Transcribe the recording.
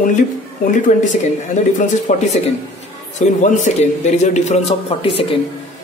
Only 20 second and the difference is 40 second. So in 1 second there is a difference of 40 second.